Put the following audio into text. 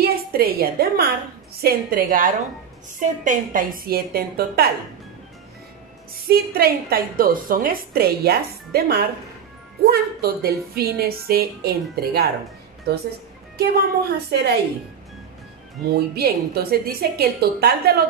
Y estrellas de mar se entregaron 77 en total. Si 32 son estrellas de mar, ¿cuántos delfines se entregaron? Entonces, ¿qué vamos a hacer ahí? Muy bien, entonces dice que el total de los